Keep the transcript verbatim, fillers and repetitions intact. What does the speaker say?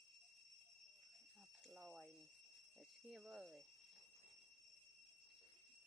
អាផ្លយនេះតែស្ងៀមអើយ។